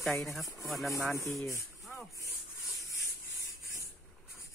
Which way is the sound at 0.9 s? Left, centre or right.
Left.